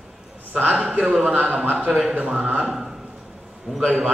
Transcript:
சாதிக்கிற ஒருவனாக மாற்ற வேண்டுமானால் உங்கள்.